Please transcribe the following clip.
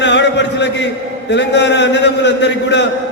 ఆడపడుచులకి, తెలంగాణ అన్నదమ్ములందరికీ కూడా.